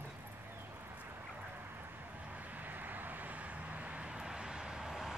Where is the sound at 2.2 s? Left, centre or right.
Right.